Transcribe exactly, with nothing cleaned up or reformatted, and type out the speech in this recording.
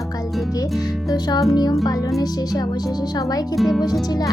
সকাল থেকে। তো সব নিয়ম পালনের শেষে অবশেষে সবাই খেতে বসেছিল।